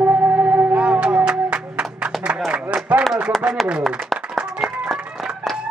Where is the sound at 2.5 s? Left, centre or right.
Right.